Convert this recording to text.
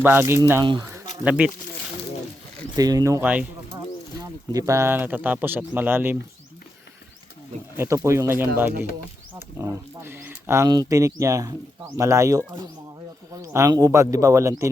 Baging ng labit. Ito yung hinukay. Hindi pa natatapos at malalim. Ito po yung kanyang baging. Oh. Ang tinik niya malayo. Ang ubag, di ba, walang tinik.